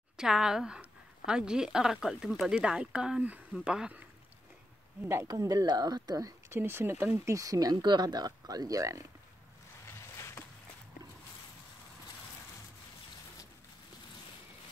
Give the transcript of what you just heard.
Ciao, oggi ho raccolto un po' di daikon, un po' di daikon dell'orto, ce ne sono tantissimi ancora da raccogliere.